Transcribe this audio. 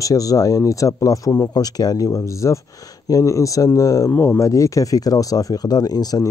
يرجع، يعني تا plafond مبقاوش كيعليوه بزاف. يعني إنسان المهم هذه كفكرة وصافي، يقدر الإنسان.